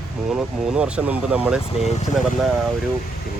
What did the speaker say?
3 വർഷം മുമ്പ് നമ്മൾ സ്നേഹിച്ച് നടന്ന ആ ഒരു